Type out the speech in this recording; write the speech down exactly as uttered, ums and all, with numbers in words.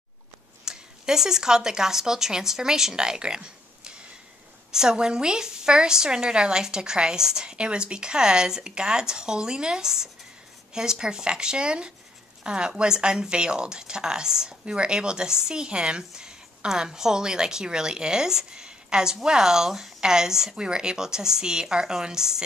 This is called the Gospel Transformation Diagram. So when we first surrendered our life to Christ, it was because God's holiness, His perfection, uh, was unveiled to us. We were able to see Him um, holy like He really is, as well as we were able to see our own sin.